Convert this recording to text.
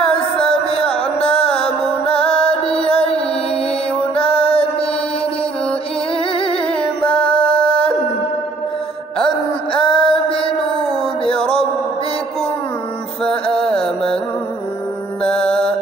سمعنا مناديا ينادي للإيمان أن آمنوا بربكم فآمنا.